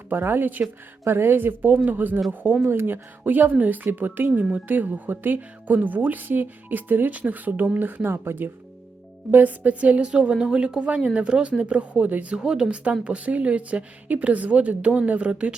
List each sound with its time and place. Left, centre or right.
0.1 s speech: right
9.3 s speech: right